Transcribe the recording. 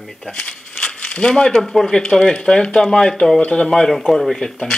Mitään. No maitopurkit oli, tai nyt tää maitoa, tätä maidon korviketta, niin.